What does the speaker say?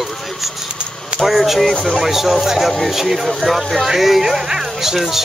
Refused. Fire chief and myself, the deputy chief, have not been paid since.